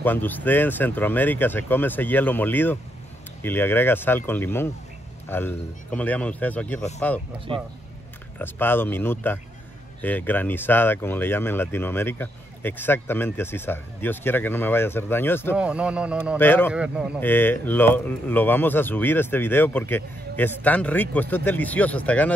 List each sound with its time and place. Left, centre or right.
0.0 s speech: centre
7.5 s speech: centre
8.4 s speech: centre
15.5 s speech: centre
16.3 s speech: centre
16.7 s speech: centre
17.2 s speech: centre